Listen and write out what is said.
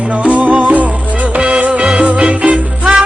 น้องเอ๋ย